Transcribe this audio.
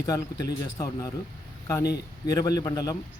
అధికారులకు తెలియజేస్తూ ఉన్నారు. కానీ వీరబల్లి మండలం